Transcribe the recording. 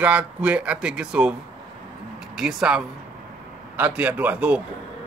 Ndigakue atĩ ngĩserve atĩ andũ athũngũ.